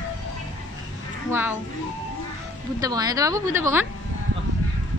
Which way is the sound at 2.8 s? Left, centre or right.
Centre.